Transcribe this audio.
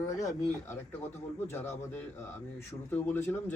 আগে আমি আরেকটা কথা বলবো, যারা আমাদের, আমি শুরুতেও বলেছিলাম যে।